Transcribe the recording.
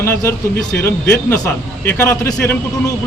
जर तुम्ही सेरम देत नसाल, एका रात्री सेरम कुठून?